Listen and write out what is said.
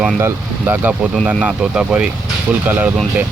వందలు దాకా పోతుందన్న Totapuri full colour ఉంటే.